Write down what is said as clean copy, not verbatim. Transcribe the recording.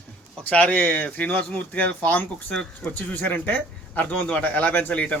ఒకసారి శ్రీనివాసమూర్తి గారి ఫామ్కి ఒకసారి వచ్చి చూసారంటే అర్థమవుతుంది అన్నమాట ఎలా పెంచాలి ఏంటి.